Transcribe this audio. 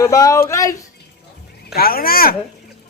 Trabaho, guys. Kao na!